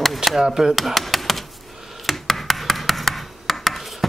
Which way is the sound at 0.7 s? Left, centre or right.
Centre.